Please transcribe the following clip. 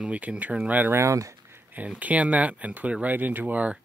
And we can turn right around and can that and put it right into our